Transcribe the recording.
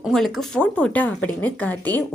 உங்களுக்கு ஃபோன் போட்டா அப்படின்னு கார்த்தி.